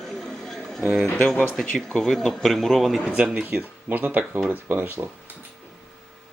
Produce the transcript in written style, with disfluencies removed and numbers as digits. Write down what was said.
Де, власне, чітко видно примурований підземний хід. Можна так говорити, пане Вячеслав?